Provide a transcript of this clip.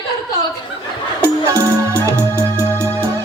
करतो.